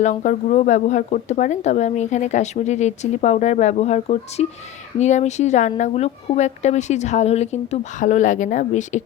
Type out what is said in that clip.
লঙ্কার গুঁড়োও ব্যবহার করতে পারেন, তবে আমি এখানে কাশ্মীরি red chilli powder ব্যবহার করছি। নিরামিষি রান্নাগুলো খুব একটা বেশি ঝাল হলে কিন্তু ভালো লাগে না, বেশ।